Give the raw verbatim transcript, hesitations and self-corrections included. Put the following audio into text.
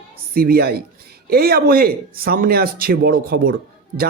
CBI. এই আবহে সামনে আসছে বড় খবর।